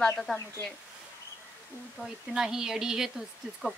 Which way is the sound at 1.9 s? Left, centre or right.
Centre.